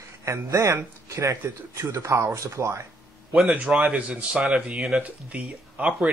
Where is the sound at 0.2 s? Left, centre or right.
Right.